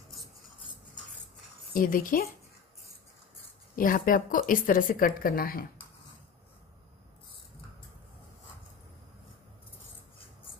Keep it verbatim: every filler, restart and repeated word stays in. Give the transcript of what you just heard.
ये देखिए, यहाँ पे आपको इस तरह से कट करना है।